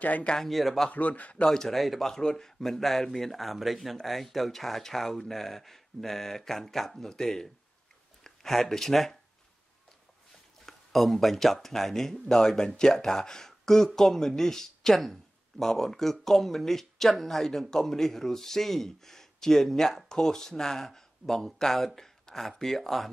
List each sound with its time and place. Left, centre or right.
0.0 s a man's voice: left
0.4 s a man's voice: centre
0.9 s a man's voice: left
1.4 s a man's voice: centre
2.1 s speech: centre
10.6 s speech: centre